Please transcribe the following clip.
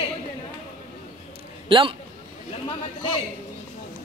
Lump. लंबा मत ले।